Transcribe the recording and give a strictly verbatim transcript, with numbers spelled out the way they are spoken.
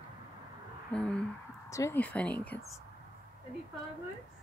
Um, it's really funny 'cause Any fireworks?